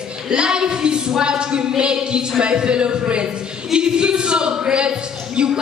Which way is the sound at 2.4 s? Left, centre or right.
Right.